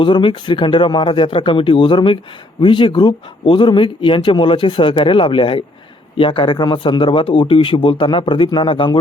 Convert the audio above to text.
ओझरमिग, श्री खंडेराव महाराज यात्रा committee ओझरमिग, VJ group Ozarmig यांचे मोलाचे सहकार्य लाभले आहे. या कार्यक्रमासंदर्भात OTVशी बोलताना प्रदीप नाना गांगुर्डे.